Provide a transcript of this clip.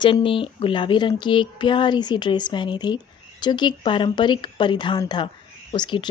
चन ने गुलाबी रंग की एक प्यारी सी ड्रेस पहनी थी, जो कि एक पारंपरिक परिधान था। उसकी।